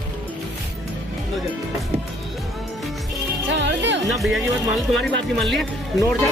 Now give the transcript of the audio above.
ना भैया की बात मान ली, तुम्हारी बात नहीं मान ली। नोट।